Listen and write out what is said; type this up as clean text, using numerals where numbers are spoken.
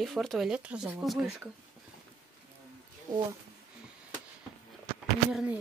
Фортовая электрозаводская. СПБшка. О. Номерные.